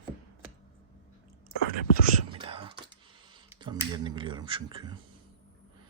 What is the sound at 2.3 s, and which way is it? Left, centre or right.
Whispering, centre.